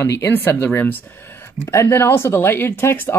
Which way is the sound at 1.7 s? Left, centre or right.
Left.